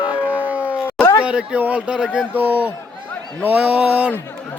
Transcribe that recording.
চমৎকার একটি অল্টারে কিন্তু নয়ন।